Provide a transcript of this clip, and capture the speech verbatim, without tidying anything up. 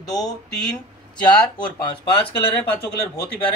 दो, तीन, चार और पांच, पांच कलर है, पांचों कलर बहुत ही प्यारे।